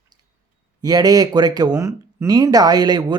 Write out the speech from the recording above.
எடையை குறைக்கவும் நீண்ட ஆயுளை.